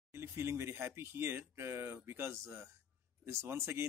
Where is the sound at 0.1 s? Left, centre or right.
Right.